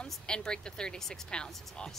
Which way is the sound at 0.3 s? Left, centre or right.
Centre.